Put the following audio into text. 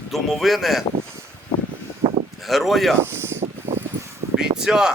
Домовини героя, бійця.